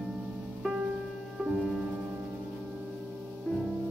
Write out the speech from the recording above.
(no speech)